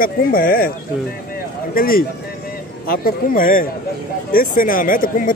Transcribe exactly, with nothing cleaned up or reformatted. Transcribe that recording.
कुंभ है अंकल जी, आपका कुंभ है, एस से नाम है तो कुंभ।